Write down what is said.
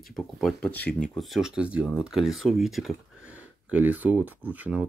Покупать подшипник. Вот все, что сделано. Вот колесо, видите, как колесо вот вкручено.